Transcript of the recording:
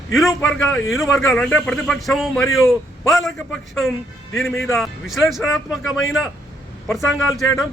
ఇరు వర్గాలు అంటే ప్రతిపక్షము మరియు పాలక పక్షం దీని మీద విశ్లేషణాత్మకమైన ప్రసంగాలు చేయడం.